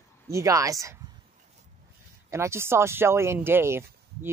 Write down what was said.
You guys. And I just saw Shelly and Dave.